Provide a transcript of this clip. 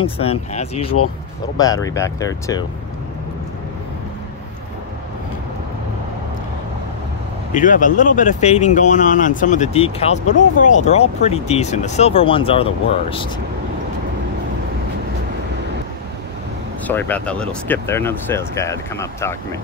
Then, as usual, little battery back there too. You do have a little bit of fading going on on some of the decals, but overall they're all pretty decent. The silver ones are the worst. Sorry about that little skip there. Another sales guy had to come up and talk to me.